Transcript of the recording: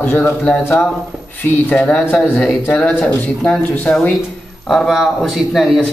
جذر 3 في 3 زائد 3 أس 2 تساوي 4 أس 2.